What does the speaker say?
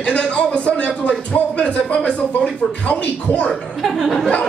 And then all of a sudden, after like 12 minutes, I find myself voting for county coroner.